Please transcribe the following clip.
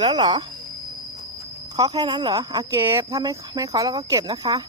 แล้วเหรอ เคาะแค่นั้นเหรอเอาเก็บ ถ้าไม่เคาะแล้วก็เก็บนะคะ